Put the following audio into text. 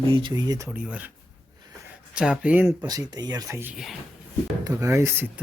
જોઈએ થોડી વાર ચા પીને પછી તૈયાર થઈ જઈએ. તો ગાઈસ.